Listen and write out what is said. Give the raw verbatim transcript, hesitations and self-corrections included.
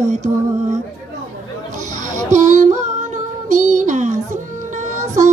tua. Thế mô lu mi na sinh na.